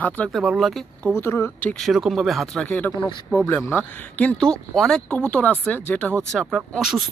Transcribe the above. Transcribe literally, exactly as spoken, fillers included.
হাত রাখতে ভালো লাগে, কবুতরও ঠিক সেরকমভাবে হাত রাখে, এটা কোনো প্রবলেম না। কিন্তু অনেক কবুতর আছে যেটা হচ্ছে আপনার অসুস্থ।